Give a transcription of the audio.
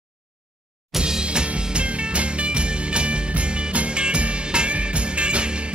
(no speech)